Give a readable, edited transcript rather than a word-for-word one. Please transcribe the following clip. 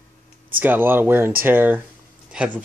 It's got a lot of wear and tear. Have